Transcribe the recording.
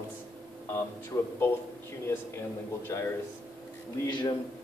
To a both cuneus and lingual gyrus lesion.